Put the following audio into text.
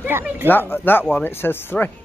That one, it says 3.